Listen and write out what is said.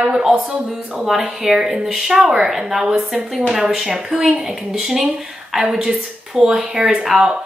I would also lose a lot of hair in the shower, and that was simply when I was shampooing and conditioning. I would just pull hairs out.